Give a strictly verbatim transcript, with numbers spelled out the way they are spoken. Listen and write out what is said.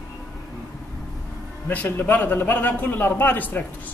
مش اللي بره ده، اللي بره ده كل الأربعة distractors.